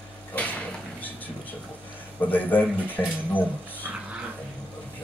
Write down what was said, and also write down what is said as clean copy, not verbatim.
Culture, BBC Two and so forth. But they then became enormous. And